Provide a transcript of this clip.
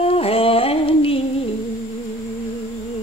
Ni.